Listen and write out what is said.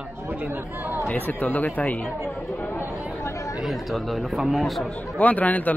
Muy lindo. Ese toldo que está ahí es el toldo de los famosos. ¿Puedo entrar en el toldo?